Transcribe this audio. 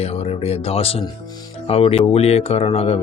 அவருடைய தாசன், அவருடைய ஊழியக்காரனாக.